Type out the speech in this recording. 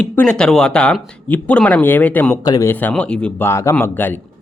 తిప్పిన తరువాత ఇప్పుడు మనం ఏవైతే ముక్కలు వేసామో ఇవి బాగా మగ్గాలి.